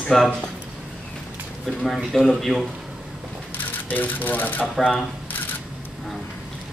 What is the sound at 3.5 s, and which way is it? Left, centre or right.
Speech, left.